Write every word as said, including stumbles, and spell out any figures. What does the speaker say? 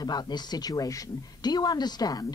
About this situation. Do you understand?